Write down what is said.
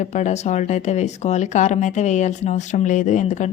సరిపడా సాల్ట్ అయితే వేసుకోవాలి. కారం అయితే వేయాల్సిన అవసరం లేదు, ఎందుకంటే.